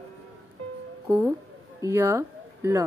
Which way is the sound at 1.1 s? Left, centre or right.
Centre.